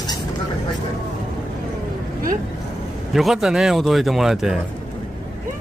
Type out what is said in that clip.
よかったね、驚いてもらえて。